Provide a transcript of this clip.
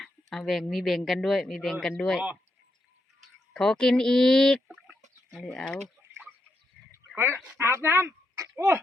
เอาแบ่งมีแบ่งกันด้วย มีแบ่งกันด้วย ขอกินอีก เออเอา ไปอาบน้ำโอ้